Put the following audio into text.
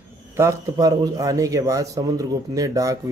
तख्त पर उस आने के बाद समुद्रगुप्त ने डाक।